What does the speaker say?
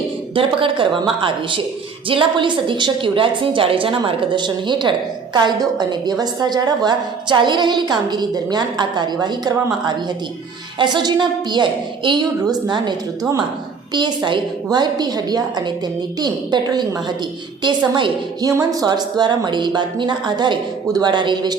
ધરપકડ કરવામાં આવી છે. જિલ્લા પોલીસ અધિક્ષક યુવરાજસિંહ જાડેજાના માર્ગદર્શન હેઠળ કાયદો અને વ્યવસ્થા જાળવવા ચાલી રહેલી કામગીરી દરમિયાન આ કાર્યવાહી કરવામાં આવી હતી. એસઓજીના પીઆઈ એયુ રોઝના નેતૃત્વમાં પીએસઆઈ વાયપી હડિયા અને તેમની ટીમ પેટ્રોલિંગમાં હતી. તે સમયે હ્યુમન સોર્સ દ્વારા મળેલી બાતમીના આધારે ઉદવાડા રેલવે